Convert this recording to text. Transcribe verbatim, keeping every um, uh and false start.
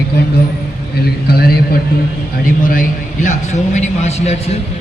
Taekwondo, కలరీపయట్టు, అడిమురై, ఇలా so many martial arts.